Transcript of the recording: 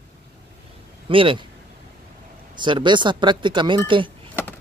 Miren, cervezas prácticamente.